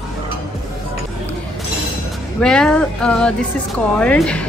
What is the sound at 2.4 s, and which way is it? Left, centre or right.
Speech, centre.